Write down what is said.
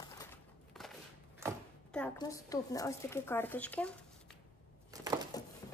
Так, наступне ось такі карточки.